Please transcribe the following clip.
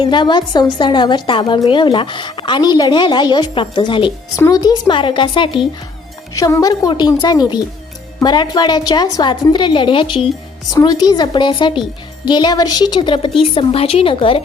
हैदराबाद संस्थानावर ताबा मिळवला आणि लढ्याला यश प्राप्त झाले. स्मृती स्मारकासाठी 100 कोटींचा निधी. मराठवाड्याच्या स्वातंत्र्य लढ्याची स्मृती जपण्यासाठी गेल्या वर्षी छत्रपती संभाजीनगर.